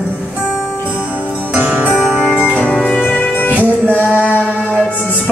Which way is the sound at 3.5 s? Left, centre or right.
Right.